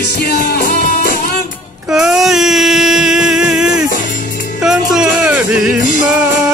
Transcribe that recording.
可以当作面。